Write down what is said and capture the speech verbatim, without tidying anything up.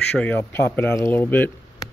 Show you, I'll pop it out a little bit.